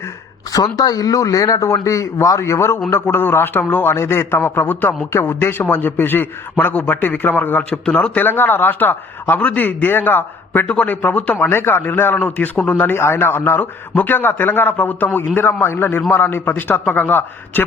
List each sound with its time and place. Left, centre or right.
0.5 s speech: left
2.4 s a man's voice: left
3.8 s a man's voice: left
11.4 s a man's voice: left